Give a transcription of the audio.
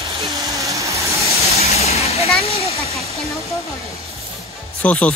桜見るかタケノコ掘り。そうそう。